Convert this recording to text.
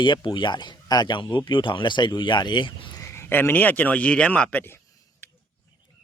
ရက်ပိုရတယ်အဲဒါကြောင့်မို့ပျိုးထောင်လက်စိုက်လို့ရတယ်။မနေ့ကကျွန်တော်ရေထဲမှာပက်တယ်။